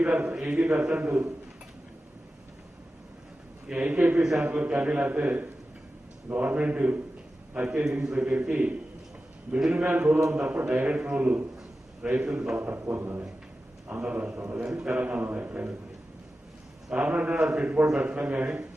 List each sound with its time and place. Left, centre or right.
0.0 s a man's voice: right
3.7 s a man's voice: centre
4.2 s speech: centre
4.4 s a man's voice: right
9.6 s speech: centre
9.8 s a man's voice: right
12.1 s a man's voice: centre
12.9 s speech: right
13.8 s a man's voice: centre
14.7 s a man's voice: centre
14.9 s a man's voice: right
16.9 s a man's voice: right